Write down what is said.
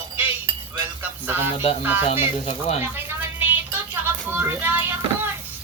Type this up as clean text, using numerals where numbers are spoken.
Okay, welcome sa Baka masama dun sa kuwan. Laki naman nito, tsaka puro diamonds.